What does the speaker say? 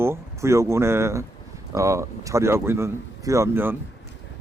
부여군에 자리하고 있는 부여면.